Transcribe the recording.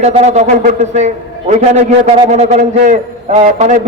তারা দখল করতেছে। ওইখানে গিয়ে তারা মনে করেন যে মানে।